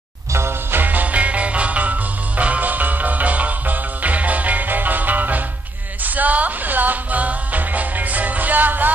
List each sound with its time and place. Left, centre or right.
0.3 s music: right
0.7 s music: right